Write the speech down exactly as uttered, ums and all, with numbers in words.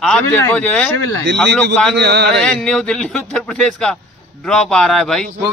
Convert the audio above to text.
आप देखो जो है हम लोग कानून खड़े हैं, न्यू दिल्ली उत्तर प्रदेश का ड्रॉप आ रहा है भाई।